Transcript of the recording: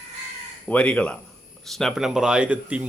വരികളാണ്. Snap number 1000.